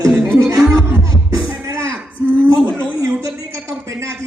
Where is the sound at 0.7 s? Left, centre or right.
Right.